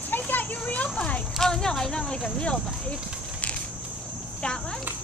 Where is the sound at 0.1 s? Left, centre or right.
Left.